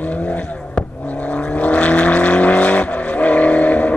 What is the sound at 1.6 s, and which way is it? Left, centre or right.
Vehicle, left.